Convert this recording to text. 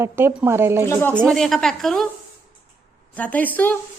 Tape मारायला घेतले. तुला बॉक्समध्ये एका पॅक करू? जातायस तू?